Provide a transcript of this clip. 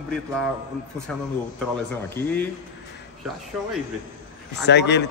Brito lá funcionando o trolezão aqui. Já show aí, Brito. Segue ele.